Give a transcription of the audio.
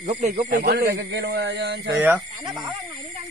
Rút đi, rút đi, rút đi. Kia luôn. Kìa. Nó bỏ ra ngoài đi.